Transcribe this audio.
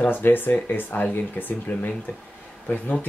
Otras veces es alguien que simplemente pues no